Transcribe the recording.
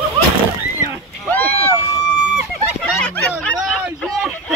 Sacanagem!